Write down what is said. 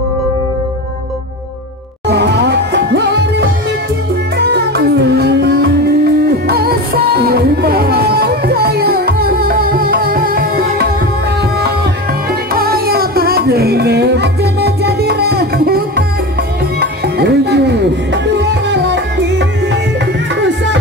Hari ini kita bersama. Asa kaya. Ayah Pak Haji aja jadi rebutan. 7. Dua laki.